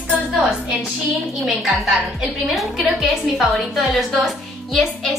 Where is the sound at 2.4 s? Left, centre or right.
Centre.